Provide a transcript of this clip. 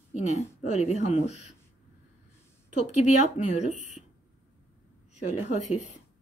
Yine böyle bir hamur. Top gibi yapmıyoruz. Şöyle hafif.